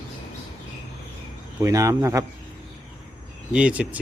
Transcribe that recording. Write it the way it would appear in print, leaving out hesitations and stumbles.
ปุ๋ยน้ำนะครับ 20